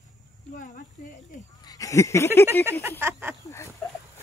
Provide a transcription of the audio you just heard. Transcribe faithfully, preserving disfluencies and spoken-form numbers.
Gua mati aja.